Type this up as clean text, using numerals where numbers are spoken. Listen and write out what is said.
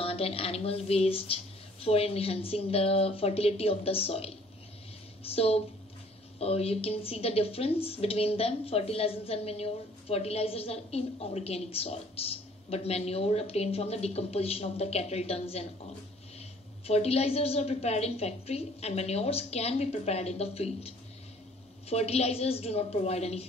And animal waste for enhancing the fertility of the soil. So you can see the difference between them, fertilizers and manure. Fertilizers are inorganic salts, but manure obtained from the decomposition of the cattle dungs and all. Fertilizers are prepared in factory and manures can be prepared in the field. Fertilizers do not provide any